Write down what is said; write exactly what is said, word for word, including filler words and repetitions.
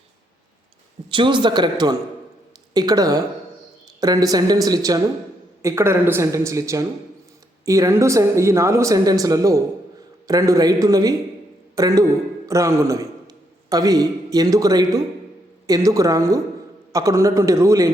Choose the correct one. ఇక్కడ రెండు సెంటెన్స్లు ఇచ్చాను, ఇక్కడ రెండు సెంటెన్స్లు ఇచ్చాను. ఈ రెండు సెం ఈ నాలుగు సెంటెన్స్లలో రెండు రైట్ ఉన్నవి, రెండు రాంగ్ ఉన్నవి. అవి ఎందుకు రైటు, ఎందుకు రాంగు, అక్కడ ఉన్నటువంటి రూల్ ఏంటి?